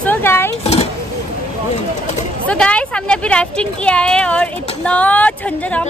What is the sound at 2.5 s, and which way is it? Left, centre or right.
Speech, centre.